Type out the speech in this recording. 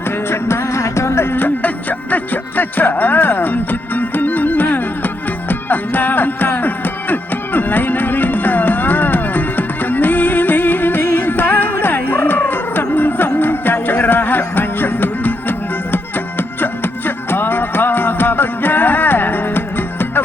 เกิดมาจน คิดขึ้นมา น้ำตา ไหลในริน จะมีสาวใด สนใจรักไม่สูญสิ้น ขอขอบคุณเธอ